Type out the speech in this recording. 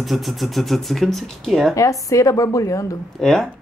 Que eu não sei o que que é. É a cera borbulhando. É?